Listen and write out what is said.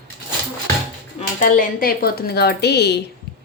అంత లెంత్ అయిపోతుంది కాబట్టి.